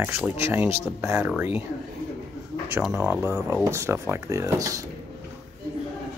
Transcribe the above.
Actually changed the battery, but y'all know I love old stuff like this.